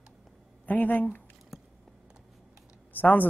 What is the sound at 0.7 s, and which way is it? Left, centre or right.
Speech, left.